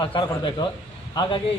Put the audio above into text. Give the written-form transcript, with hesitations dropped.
ಸಹಕಾರ ಕೊಡಬೇಕು. ಹಾಗಾಗಿ.